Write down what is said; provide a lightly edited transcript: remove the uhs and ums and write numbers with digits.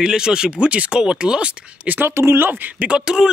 Relationship, which is called what? Lust. It's not true love, because true